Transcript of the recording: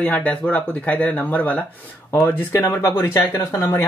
यहाँ डैशबोर्ड आपको दिखाई दे रहा है नंबर वाला, और जिसके नंबर पर आपको रिचार्ज करना है उसका नंबर यहाँ।